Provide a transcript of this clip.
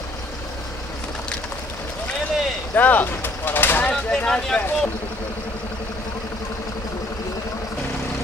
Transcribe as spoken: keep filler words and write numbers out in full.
Da.